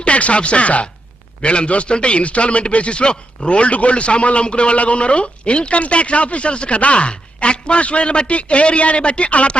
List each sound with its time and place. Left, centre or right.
0.0 s a man's voice: left